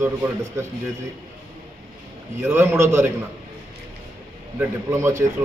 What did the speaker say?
కూడా డిస్కషన్ చేసి 23వ తారీఖున అంటే డిప్లొమా చేసిన.